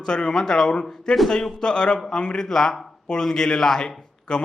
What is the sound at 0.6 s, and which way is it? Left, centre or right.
A man's voice, left.